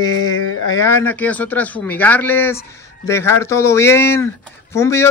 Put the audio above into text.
Allá en aquellas otras fumigarles, dejar todo bien. Fue un video.